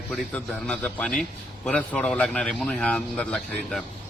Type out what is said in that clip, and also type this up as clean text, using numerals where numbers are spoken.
जायकवाडीचं धरणाचं पाणी परत सोडावं लागणार आहे, म्हणून ह्या अंदाज लक्षात येतात.